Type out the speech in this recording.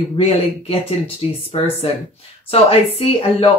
Really get into this person. So I see a lot.